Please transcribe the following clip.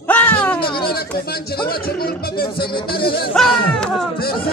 Segunda carrera, Comanche de Huachocolpa con secretario de Anta.